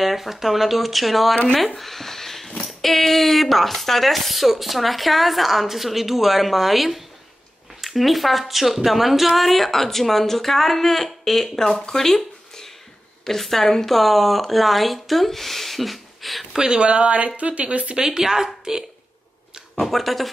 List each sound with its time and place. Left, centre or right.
0.0 s speech: centre
1.8 s a sound: centre
2.6 s speech: centre
11.8 s a sound: centre
13.4 s a woman's voice: centre
16.5 s a woman's voice: right
17.9 s a woman's voice: right
19.7 s speech: centre